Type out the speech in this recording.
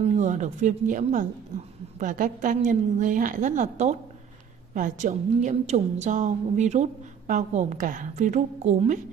Ngừa được viêm nhiễm và các tác nhân gây hại rất là tốt và chống nhiễm trùng do virus, bao gồm cả virus cúm ấy.